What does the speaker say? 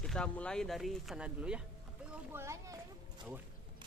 Kita mulai dari sana dulu ya. Tapi bolanya ya.